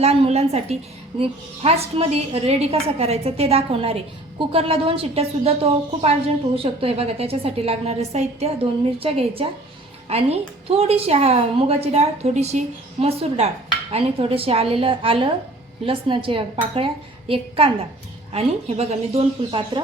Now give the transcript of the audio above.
लहान मुलांसाठी फास्टमध्ये रेडी कसा करायचं ते दाखवणार आहे. कुकरला 2 शिट्ट्यासुद्धा तो खूप अर्जंट होऊ शकतो. हे बघा, त्याच्यासाठी लागणारं साहित्य: 2 मिरच्या घ्यायच्या आणि थोडीशी मुगाची डाळ, थोडीशी मसूर डाळ आणि थोडेसे आलं लसणाच्या पाकळ्या, एक कांदा. आणि हे बघा, मी 2 फुलपात्र.